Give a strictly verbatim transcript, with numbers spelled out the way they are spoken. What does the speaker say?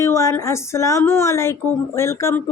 Everyone, আসসালামু আলাইকুম, welcome to.